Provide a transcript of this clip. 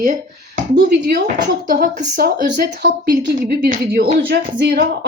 Bu video çok daha kısa, özet, hap bilgi gibi bir video olacak. Zira